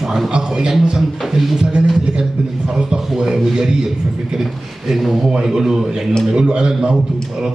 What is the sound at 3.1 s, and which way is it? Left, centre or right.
Speech, centre.